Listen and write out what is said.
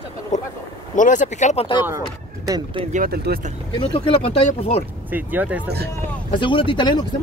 No le vas a picar la pantalla, por favor. Ten, ten, llévate tú esta. Que no toque la pantalla, por favor. Sí, llévate esta. Asegúrate, italiano, que estemos.